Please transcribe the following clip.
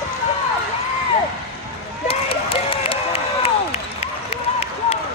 Thank you!